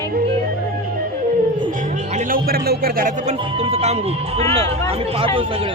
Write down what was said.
आणि लवकरात लवकर घराचं पण तुमचं काम होऊ पूर्ण, आम्ही पाहतो सगळं.